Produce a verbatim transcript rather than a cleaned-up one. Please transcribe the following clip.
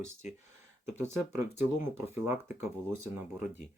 Тобто це в цілому профілактика волосся на бороді.